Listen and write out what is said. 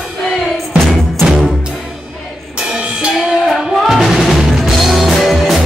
I say that I want you.